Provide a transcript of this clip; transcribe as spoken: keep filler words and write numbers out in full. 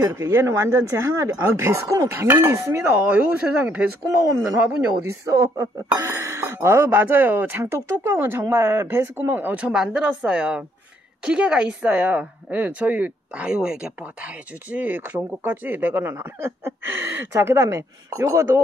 이렇게 얘는 완전체 항아리. 아, 배수구멍 당연히 있습니다. 아유, 세상에 배수구멍 없는 화분이 어딨어. 아유, 맞아요. 장독 뚜껑은 정말 배수구멍, 어, 저 만들었어요. 기계가 있어요. 예, 저희, 아유, 애기 아빠가 다 해주지. 그런 것까지 내가는 안. 자, 그 다음에 요거도.